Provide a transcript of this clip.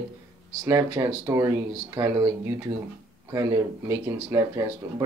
Snapchat stories, kind of like YouTube, kind of making Snapchat stories. But